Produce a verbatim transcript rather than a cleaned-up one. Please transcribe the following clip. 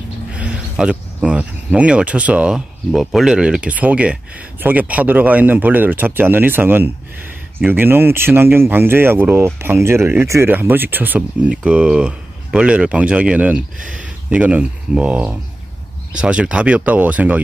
아주 어, 농약을 쳐서 뭐 벌레를 이렇게 속에 속에 파들어가 있는 벌레들을 잡지 않는 이상은 유기농 친환경 방제약으로 방제를 일주일에 한 번씩 쳐서 그 벌레를 방제하기에는 이거는 뭐 사실 답이 없다고 생각이.